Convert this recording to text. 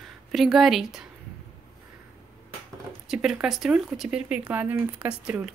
Пригорит. Теперь в кастрюльку, теперь перекладываем в кастрюльку.